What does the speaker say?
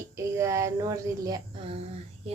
ಈಗ ನೋಡ್ರಿ ಇಲ್ಲಿ.